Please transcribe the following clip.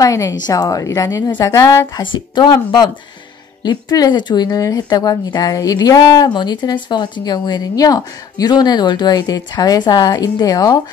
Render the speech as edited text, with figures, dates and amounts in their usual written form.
파이낸셜이라는 회사가 다시 또 한번 리플렛에 조인을 했다고 합니다. 이 리아 머니 트랜스퍼 같은 경우에는요, 유로넷 월드와이드의 자회사인데요.